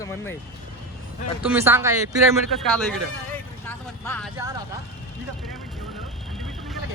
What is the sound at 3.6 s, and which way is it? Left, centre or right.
Vehicle, centre.